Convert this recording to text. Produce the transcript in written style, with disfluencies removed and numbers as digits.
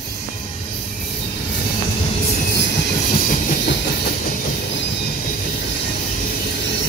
(no speech)